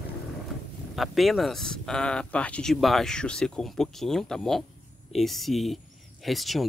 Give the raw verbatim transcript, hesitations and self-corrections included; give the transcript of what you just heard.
Apenas a parte de baixo secou um pouquinho, tá bom? Esse restinho.